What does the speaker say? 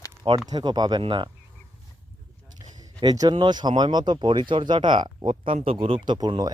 অর্ধেকও পাবেন না। এর জন্য সময় মতো পরিচর্যাটা অত্যন্ত গুরুত্বপূর্ণ।